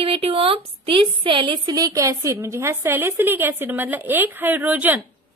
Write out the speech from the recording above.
Derivative of this salicylic acid, म्हणजे ह्या salicylic acid मधला एक हायड्रोजन.